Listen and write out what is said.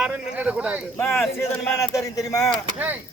யாரும் நின்னுடக்கூடாது. சீதனமா என்ன தெரியும் தெரியுமா?